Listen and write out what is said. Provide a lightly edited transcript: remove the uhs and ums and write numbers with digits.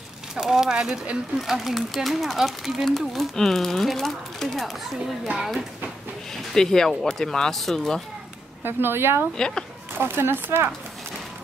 Jeg overvejer lidt enten at hænge denne her op i vinduet, eller det her søde hjerte. Det her over, det er meget sødere. Hvad for noget hjerte? Ja. Og den er svær.